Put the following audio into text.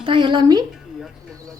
आता याला मी.